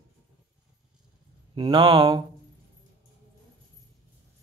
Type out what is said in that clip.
9।